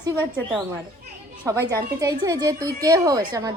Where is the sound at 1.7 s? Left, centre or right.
Centre.